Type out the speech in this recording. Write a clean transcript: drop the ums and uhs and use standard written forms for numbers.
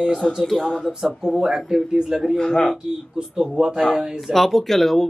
ये सोचे कि हाँ मतलब सबको वो एक्टिविटीज लग रही होंगी कि कुछ तो हुआ था। हाँ। या इस जगह। आपको क्या लगा वो?